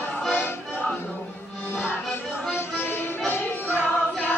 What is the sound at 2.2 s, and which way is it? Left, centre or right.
Music, centre.